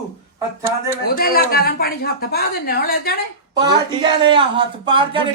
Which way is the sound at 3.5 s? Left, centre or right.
Centre.